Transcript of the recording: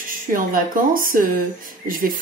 Je suis en vacances, je vais.